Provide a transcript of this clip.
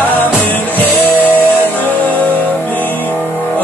I'm an enemy.